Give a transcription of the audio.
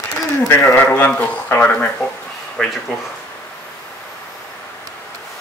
Udah nggak karuan tuh kalau ada Mepo bajuku.